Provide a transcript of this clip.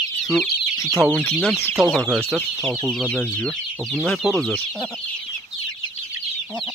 Şu tavuğunkinden şu tavuk arkadaşlar. Tavuk olduğuna benziyor. Bak bunlar hep horozlar.